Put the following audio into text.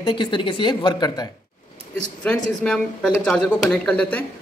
किस तरीके से ये वर्क करता है। इस फ्रेंड्स इसमें हम पहले चार्जर को कनेक्ट कर लेते हैं।